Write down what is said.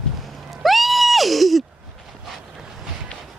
Whee!